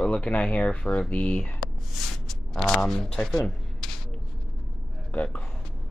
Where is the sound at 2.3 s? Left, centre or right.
Centre.